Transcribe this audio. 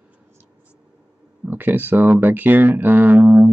Okay, so back here,